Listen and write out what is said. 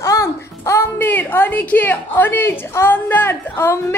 10, 11, 12, 13, 14, 15.